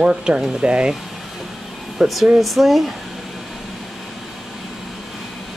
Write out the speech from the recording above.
Work during the day. But seriously?